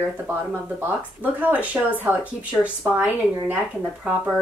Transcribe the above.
At the bottom of the box. Look how it shows how it keeps your spine and your neck in the proper